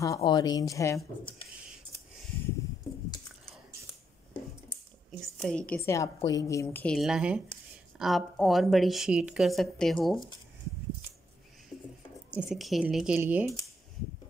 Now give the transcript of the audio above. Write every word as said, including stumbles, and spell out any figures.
Orange है। इस तरीके से आपको ये गेम खेलना है। आप और बड़ी शीट कर सकते हो इसे खेलने के लिए।